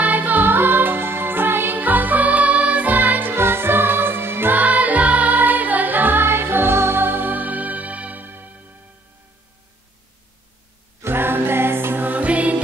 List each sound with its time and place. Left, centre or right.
0.0 s music: right
4.6 s music: right
11.0 s music: right